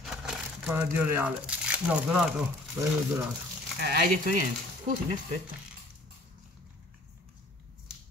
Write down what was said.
Paladino reale. No, dorato. Paladino dorato. Hai detto niente. Scusi, mi aspetta.